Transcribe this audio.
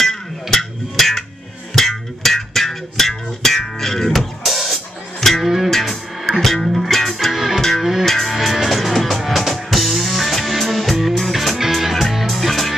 (no speech)